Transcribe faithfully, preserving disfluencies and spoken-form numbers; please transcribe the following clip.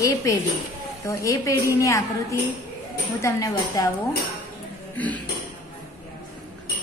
એ પેઢી, તો એ પેઢીની આકૃતિ હું તમને બતાવું.